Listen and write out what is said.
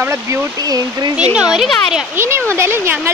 നമ്മളെ beauty increase. പിന്നെ ഒരു കാര്യം, ഇനി മുതൽ ഞങ്ങൾ